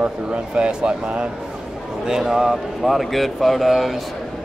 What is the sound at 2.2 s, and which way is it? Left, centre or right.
Speech, centre.